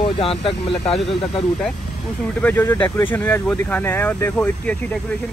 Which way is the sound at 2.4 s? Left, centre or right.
Centre.